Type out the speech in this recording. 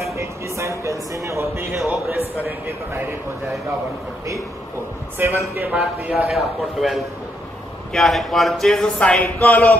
Percentage की sign कैलसी में होती है, वो प्रेस करेंगे तो डायरेक्ट हो जाएगा 144। सेवंथ के बाद दिया है आपको 12th को क्या है, purchase cycle of.